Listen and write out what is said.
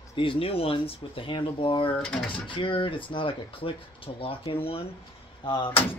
These new ones with the handlebar secured, it's not like a click to lock in one.